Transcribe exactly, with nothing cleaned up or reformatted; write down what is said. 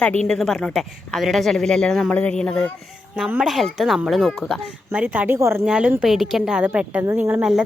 തടിയുണ്ടെന്ന് പറഞ്ഞോട്ടെ, അവരുടെ ചിലവിലല്ലേ നമ്മൾ കഴിയണത്. നമ്മുടെ ഹെൽത്ത് നമ്മൾ നോക്കുക. മാതിരി തടി കുറഞ്ഞാലും പേടിക്കണ്ട, അത് പെട്ടെന്ന് നിങ്ങൾ മെല്ലെ.